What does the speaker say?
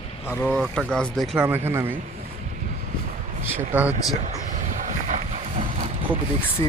আরও একটা গাছ দেখলাম এখানে আমি, সেটা হচ্ছে খুব রিক্সি।